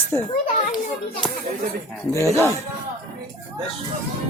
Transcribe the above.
দেখা যায়।